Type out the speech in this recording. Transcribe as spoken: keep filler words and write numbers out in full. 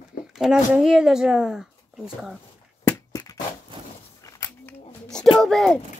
And also here there's a police car. Stupid!